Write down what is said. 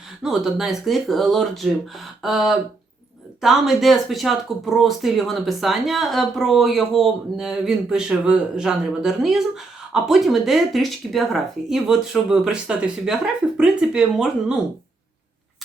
Ну, от одна із книг "Лорд Джим". Там йде спочатку про стиль його написання, про його, він пише в жанрі модернізм, а потім іде трішечки біографії. І от, щоб прочитати всю біографію, в принципі, можна, ну,